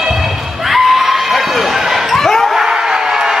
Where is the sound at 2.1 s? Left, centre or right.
Centre.